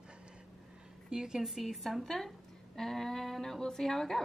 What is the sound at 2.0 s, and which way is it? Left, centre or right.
A woman's voice, centre.